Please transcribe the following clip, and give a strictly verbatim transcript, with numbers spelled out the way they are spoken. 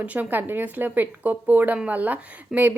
కొంచెం కంటిన్యూస్లో పెట్టుకోకపోవడం వల్ల మేబీ.